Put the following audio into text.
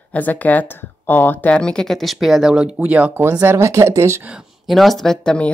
ezeket a termékeket, és például ugye a konzerveket, és én azt vettem